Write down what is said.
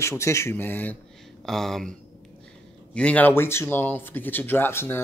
Tissue, man. You ain't gotta wait too long to get your drops now.